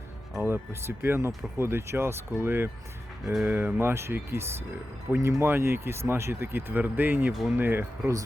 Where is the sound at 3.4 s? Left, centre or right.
Right.